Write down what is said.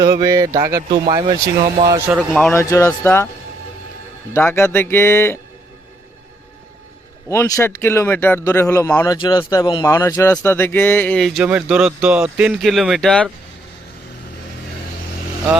হবে ঢাকা টু ময়মনসিংহ মহাসড়ক মাওনা চৌরাস্তা। ঢাকা থেকে 59 কিলোমিটার দূরে হলো মাওনা চৌরাস্তা এবং মাওনা চৌরাস্তা থেকে এই জমির দূরত্ব 3 কিলোমিটার।